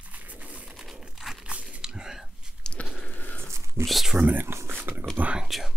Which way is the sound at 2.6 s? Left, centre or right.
Centre.